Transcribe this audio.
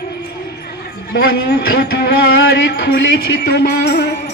বন্ধ দুয়ার খুলেছি তোমার।